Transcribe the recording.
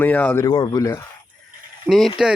യാതൊരു കുഴപ്പമില്ല, നീറ്റായി.